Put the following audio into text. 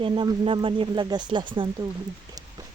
Yan naman yung lagaslas ng tubig.